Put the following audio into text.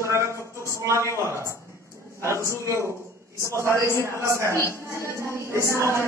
चुक चुक सोना नहीं होगा। अरे इसमें सारे इसमें प्लस है, इसमें।